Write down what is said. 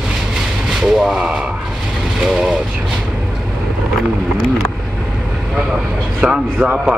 Wow, zobacz. Sam zapach.